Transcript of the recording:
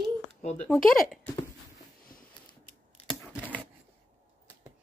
Hold it. We'll get it.